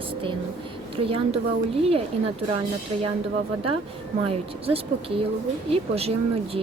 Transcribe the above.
Частину. Трояндова олія і натуральна трояндова вода мають заспокійливу і поживну дію.